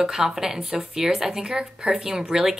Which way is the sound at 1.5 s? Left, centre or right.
Right.